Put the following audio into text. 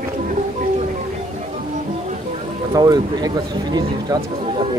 Vertraue irgendwas chinesische Staatskasse.